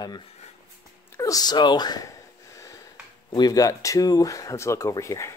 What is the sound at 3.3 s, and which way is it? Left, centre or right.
Speech, left.